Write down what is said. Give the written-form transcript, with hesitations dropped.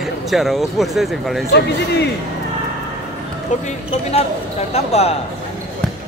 Cara over sa seng paling seng. Topi sini. Topi, topi cari tampa.